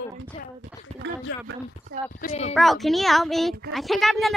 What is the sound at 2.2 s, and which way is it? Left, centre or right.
Speech, left.